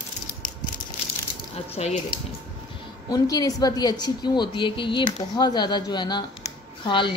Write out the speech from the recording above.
अच्छा ये देखें, उनकी निस्बत ये अच्छी क्यों होती है कि ये बहुत ज़्यादा जो है ना खाल।